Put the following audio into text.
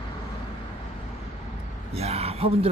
야, 화분들.